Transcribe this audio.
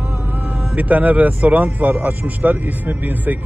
Bir tane restoran var, açmışlar. İsmi 1800.